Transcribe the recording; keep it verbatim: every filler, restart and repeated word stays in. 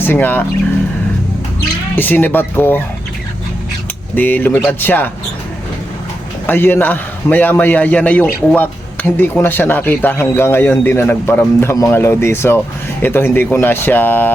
Kasi nga isinibat ko, di lumipad siya. Ayan na, maya-maya, yan na yung uwak. Hindi ko na siya nakita hanggang ngayon, hindi na nagparamdam, mga lodi. So ito, hindi ko na siya.